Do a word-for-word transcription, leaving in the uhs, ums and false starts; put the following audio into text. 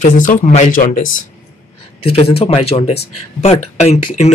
Presence of mild jaundice. This presence of mild jaundice, but in